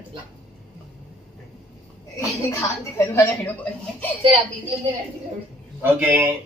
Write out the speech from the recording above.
காஞ்சி கருவாடை ஆயிடும். சரி, அப்ப இதுல இருந்து. ஓகே.